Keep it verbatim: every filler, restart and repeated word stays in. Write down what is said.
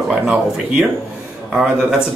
Right now over here. All right, that's a